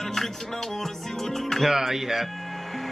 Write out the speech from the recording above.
Yeah, he happy.